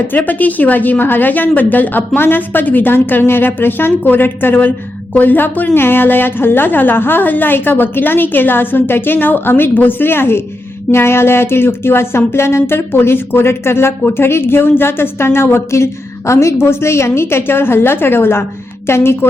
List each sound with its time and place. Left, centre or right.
0.2 s a woman's voice: left